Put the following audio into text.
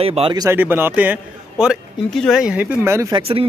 ये बाहर की साइड ये बनाते हैं और इनकी जो है यहीं पे मैन्युफैक्चरिंग।